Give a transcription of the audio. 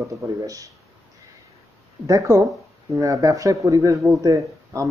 পরিবেশ। দেখো, ব্যবসায়িক পরিবেশ বলতে।